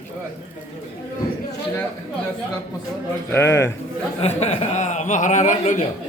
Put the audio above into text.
İçine biraz su katmasa daha güzel. He. Ama hararetli oluyor.